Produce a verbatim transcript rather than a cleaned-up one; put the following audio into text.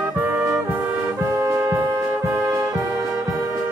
(no speech)